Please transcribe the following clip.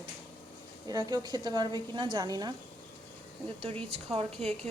এরা কেউ খেতে পারবে কি না জানি না, এদের তো রিচ খাওয়ার খেয়ে খেয়ে।